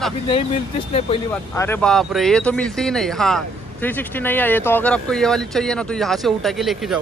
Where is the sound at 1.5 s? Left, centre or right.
Centre.